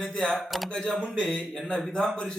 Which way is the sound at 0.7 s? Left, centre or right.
Centre.